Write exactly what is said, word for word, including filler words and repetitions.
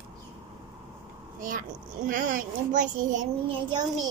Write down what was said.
Я, мама, не бойся, я меня.